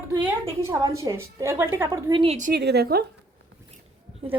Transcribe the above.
ধুয়ে দেখি সাবান শেষ, তো এক বালতি কাপড় ধুয়ে নিয়েছি। এদিকে দেখো।